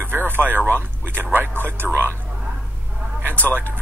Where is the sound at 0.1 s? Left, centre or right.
Right.